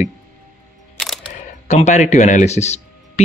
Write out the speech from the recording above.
Comparative analysis.